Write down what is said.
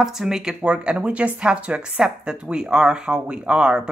to make it work, and we just have to accept that we are how we are.